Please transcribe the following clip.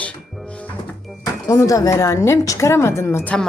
Onu da ver annem. Çıkaramadın mı? Tamam.